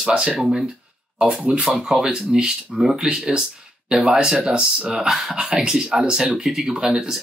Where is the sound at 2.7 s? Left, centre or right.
Centre.